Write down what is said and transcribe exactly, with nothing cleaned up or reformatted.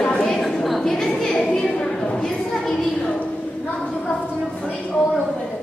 ¿Sabes? Tienes que decírnoslo. Piensa y dilo. No, you have to look for it all over.